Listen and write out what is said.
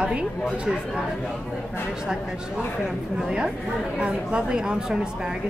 Which is a radish-like vegetable if you're not familiar. Lovely Armstrong asparagus.